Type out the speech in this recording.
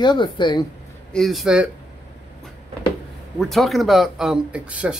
The other thing is that we're talking about accessibility.